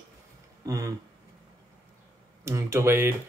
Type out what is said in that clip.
Delayed.